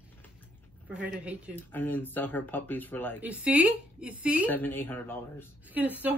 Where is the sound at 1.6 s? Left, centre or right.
Centre.